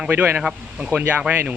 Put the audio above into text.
ไปด้วยนะครับ บางคนยางไปให้หนุ่ม